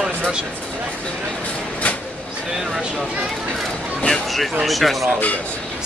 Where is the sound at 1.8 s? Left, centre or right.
Left.